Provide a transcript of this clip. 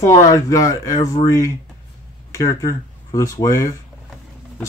Far, I've got every character for this wave. This